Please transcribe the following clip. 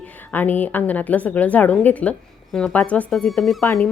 आणि अंगणातलं सगळं झाडून घेतलं. 5 वाजताच इथं मी पाणी.